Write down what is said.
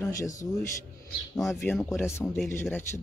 Jesus, não havia no coração deles gratidão.